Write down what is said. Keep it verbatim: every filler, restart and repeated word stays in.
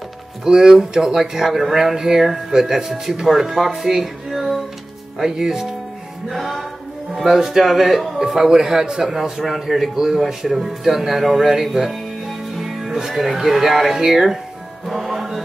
Glue, don't like to have it around here, but that's a two-part epoxy. I used most of it. If I would have had something else around here to glue, I should have done that already, but I'm just gonna get it out of here.